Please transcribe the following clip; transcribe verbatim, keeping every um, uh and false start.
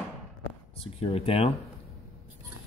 Secure it down.